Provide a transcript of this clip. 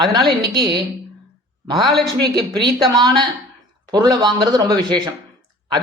அதனால இன்னைக்கு மகாலட்சுமிக்கு பிரீத்தமான பொருளை வாங்குறது ரொம்ப விசேஷம்.